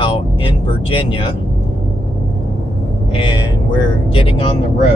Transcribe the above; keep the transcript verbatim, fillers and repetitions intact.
In Virginia, and we're getting on the road.